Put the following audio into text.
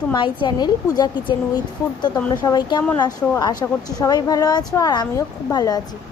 To my channel Puja kitchen with food. তো তোমরা সবাই কেমন আছো? আশা করছি সবাই ভালো আছো, আর আমিও খুব ভালো আছি।